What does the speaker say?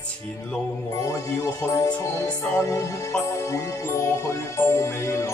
前路我要去創新，不管過去到未來。